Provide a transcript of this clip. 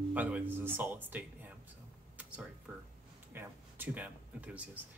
By the way, this is a solid state amp, so sorry for tube amp enthusiasts.